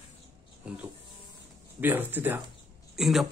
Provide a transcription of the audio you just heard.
Untuk biar tidak indah.